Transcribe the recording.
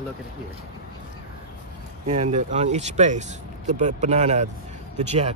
Look at here. And on each base, the banana, the jack.